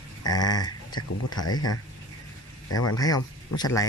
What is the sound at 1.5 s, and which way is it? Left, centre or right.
Speech, left.